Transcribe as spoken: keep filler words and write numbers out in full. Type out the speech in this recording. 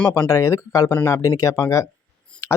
என்ன பண்ணுற, எதுக்கு கால் பண்ணுன அப்படின்னு கேட்பாங்க.